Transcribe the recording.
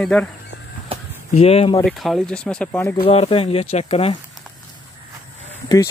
इधर ये हमारी खाली जिसमें से पानी गुजारते हैं, ये चेक करें। पीछे।